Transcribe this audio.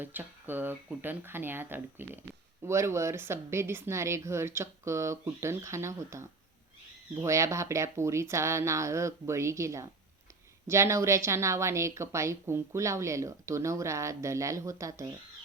चक्क कुटणखान्यात अडकिले. वरवर सभ्य दिसणारे घर चक्क कुटणखाना होता. भोळ्याभाबड्या पोरीचा नाहक बळी गेला. ज्या नवऱ्याच्या नावाने कपाळी कुंकू लावलेलं तो नवरा दलाल होता तर.